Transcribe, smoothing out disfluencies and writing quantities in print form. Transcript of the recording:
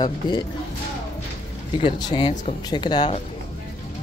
Loved it. If you get a chance, go check it out.